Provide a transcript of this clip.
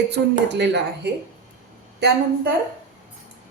चेचून घेतलेलं आहे. त्यानंतर.